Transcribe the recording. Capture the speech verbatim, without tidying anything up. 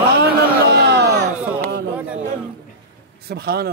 سبحان اللہ، سبحان اللہ، سبحان۔